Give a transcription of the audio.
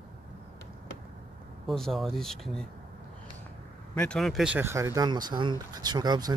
Боз заводить кунӣ. Метавонем пешай харидан, масалан, қатишон гап занем.